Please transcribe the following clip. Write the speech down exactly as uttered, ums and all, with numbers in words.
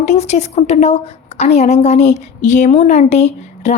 Vomitings చేసుకుంటున్నావు అని అనగానే, ఏమోనంటే.